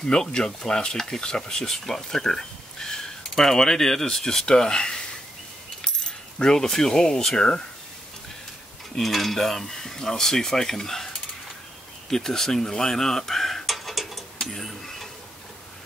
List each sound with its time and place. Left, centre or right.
0.0 s speech: centre
6.4 s speech: centre
8.9 s speech: centre
12.1 s stir: centre